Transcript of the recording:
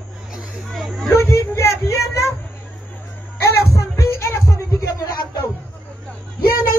Lu jiit njaag yéen la. Élection bii élection yi jigéen ñi la ak ndaw ñi. Yéen.